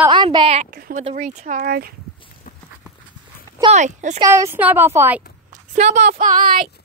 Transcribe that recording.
I'm back with a recharge. Chloe, let's go snowball fight. Snowball fight!